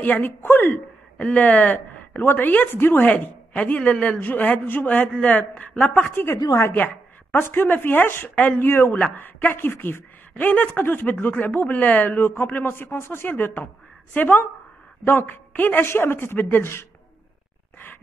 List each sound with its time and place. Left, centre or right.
0.0 s a woman's voice: left
1.1 s a woman's voice: centre